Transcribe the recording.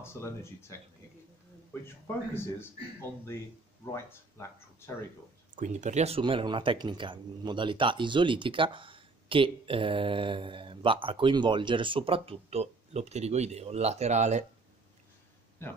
Muscle energy technique, which focuses on the right lateral pterygoid. Quindi, per riassumere, è una tecnica in modalità isolitica che va a coinvolgere soprattutto lo pterigoideo laterale. Now,